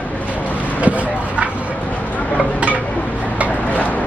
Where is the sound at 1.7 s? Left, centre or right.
Left.